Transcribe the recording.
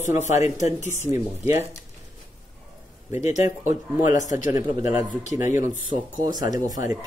Possono fare in tantissimi modi, eh. Vedete, mo è la stagione proprio della zucchina, io non so cosa devo fare più.